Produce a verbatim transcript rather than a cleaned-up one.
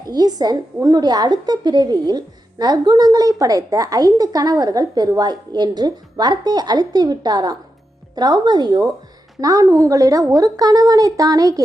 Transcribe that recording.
ஈசன் உன்னுடைய அடுத்த பிறவியில் நற்குணங்களை படைத்த ஐந்து கணவர்கள் பெறுவாய் என்று வரத்தை அளித்து விட்டாராம். திரௌபதியோ, நான் உங்களிடம் ஒரு கணவனைத்தானே.